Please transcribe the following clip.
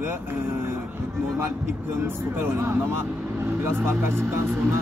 Normal ilk planımız stoper oynamamdı ama biraz fark açtıktan sonra.